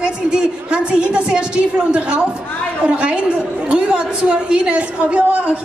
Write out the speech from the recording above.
Jetzt in die Hansi Hinterseer Stiefel und rauf oder rein rüber zur Ines. Aber auch.